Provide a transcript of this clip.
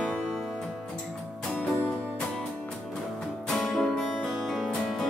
(no speech)